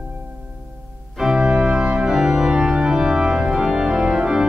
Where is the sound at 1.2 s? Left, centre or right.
Centre.